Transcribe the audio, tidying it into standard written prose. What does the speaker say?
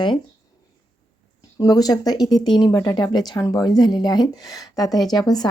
आहेत. बघू शकता इथे तिन्ही बटाटे आपले छान बॉईल झालेले आहेत. तर आता ह्याची आपण